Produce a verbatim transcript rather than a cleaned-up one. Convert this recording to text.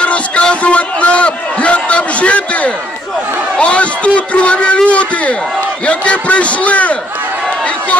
Розказувати нам, як нам жити. Ось тут трудові люди, які прийшли. І